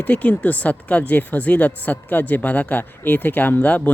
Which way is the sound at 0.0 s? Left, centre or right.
Left.